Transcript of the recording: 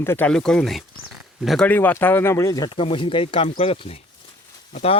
चालू करू नये. ढगाळी वातावरणामुळे झटका मशीन काही काम करत नाही. आता.